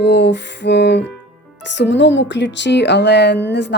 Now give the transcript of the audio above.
В сумному ключі, але не знаю.